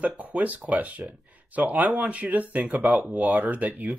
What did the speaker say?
A quiz question. So I want you to think about water that you've